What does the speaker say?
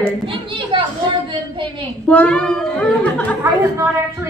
Ming Yi got more than Pei Ming. Wow. I was not actually.